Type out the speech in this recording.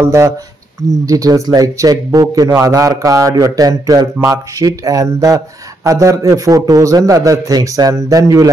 The details like checkbook, Aadhaar card, your 10th, 12th mark sheet, and the other photos and other things, and then you will